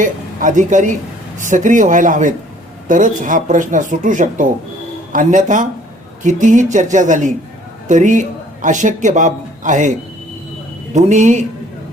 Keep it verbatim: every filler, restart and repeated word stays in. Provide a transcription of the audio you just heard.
अधिकारी सक्रिय व्हायला हवेत, तरच हा प्रश्न सुटू शकतो. अन्यथा कितीही चर्चा झाली तरी अशक्य बाब आहे. दोन्हीही.